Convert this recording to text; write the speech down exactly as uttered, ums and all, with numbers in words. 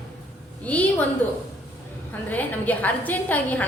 ಈ ಒಂದು ಅಂದರೆ ನಮಗೆ ಅರ್ಜೆಂಟಾಗಿ ಹಣ.